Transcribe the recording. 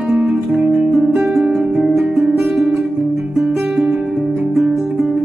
(no speech)